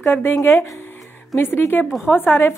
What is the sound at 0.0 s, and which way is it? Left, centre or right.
A woman's voice, left.